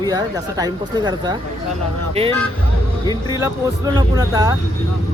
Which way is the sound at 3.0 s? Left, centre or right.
Centre.